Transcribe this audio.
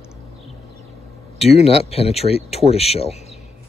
Do not penetrate tortoiseshell.